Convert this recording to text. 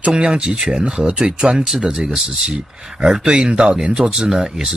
中央集权和最专制的这个时期，而对应到连坐制呢，也是。